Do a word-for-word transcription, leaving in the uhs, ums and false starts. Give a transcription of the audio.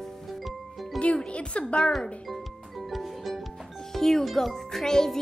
Dude, it's a bird. He will go crazy.